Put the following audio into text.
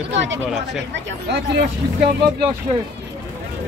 Türk baləsi. Biraz gitdən, biraz şey.